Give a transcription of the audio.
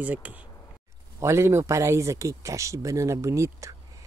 Aqui. Olha meu paraíso aqui, caixa de banana bonito.